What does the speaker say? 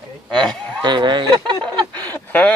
Hey, hey.